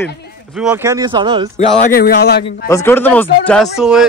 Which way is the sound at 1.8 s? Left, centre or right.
Left.